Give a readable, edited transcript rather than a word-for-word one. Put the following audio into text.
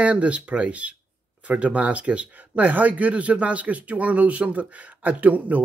Tremendous price for Damascus. Now, how good is Damascus? Do you want to know something? I don't know.